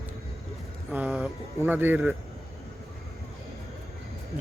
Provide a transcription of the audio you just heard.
ওনাদের।